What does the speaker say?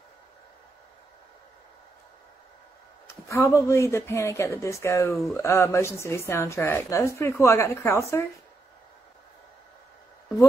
Probably the Panic at the Disco Motion City soundtrack. That was pretty cool. I got to crowd surf. What